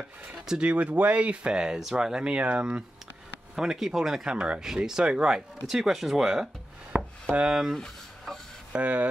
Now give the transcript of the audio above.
To do with Wayfares. Right, let me, I'm going to keep holding the camera actually. So, right, the two questions were,